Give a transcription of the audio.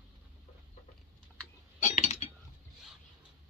(no speech)